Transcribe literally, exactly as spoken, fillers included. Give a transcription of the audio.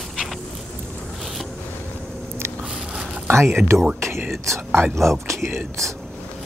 I adore kids. I love kids.